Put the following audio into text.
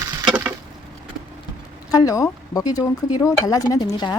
칼로 먹기 좋은 크기로 잘라주면 됩니다.